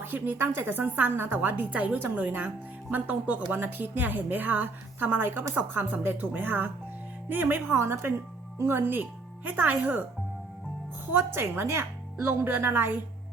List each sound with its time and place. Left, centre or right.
0.0 s a woman's voice: right
11.1 s speech: right